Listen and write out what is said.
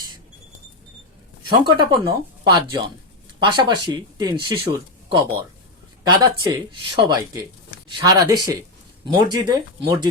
সংকটাপন্ন 5 জন, পাশাপাশি 3 শিশুর কবর কাঁদাচ্ছে সবাইকে। সারা দেশে মসজিদে মসজিদ।